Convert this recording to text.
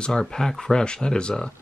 Are packed fresh. That is a